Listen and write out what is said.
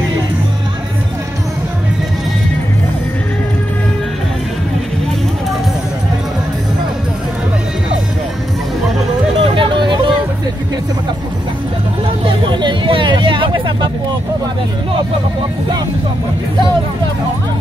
Hello, hello, hello. Non, m te konnen, yeah, yeah. Apre sa, m pa pran ankò, pa bèl. Non,